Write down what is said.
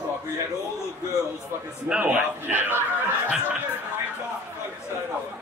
Michael, you had all the girls fucking No, I didn't.